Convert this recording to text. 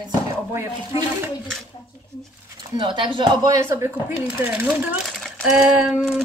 Sobie oboje kupili. No, także oboje sobie kupili te noodle.